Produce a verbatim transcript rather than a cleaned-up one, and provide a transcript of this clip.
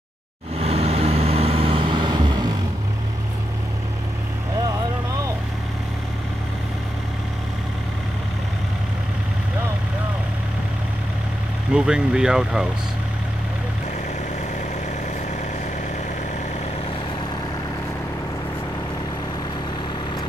Well, I don't know. No, no. Moving the outhouse.